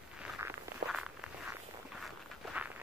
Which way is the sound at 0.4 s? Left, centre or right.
Right.